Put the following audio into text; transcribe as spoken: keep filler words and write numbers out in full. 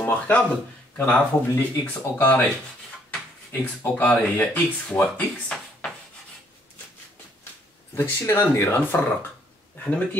Remarquable، كنعرفوا بلي x au carré، x au carré هي x fois x. داكشي اللي غندير، غنفرق. حنا ما.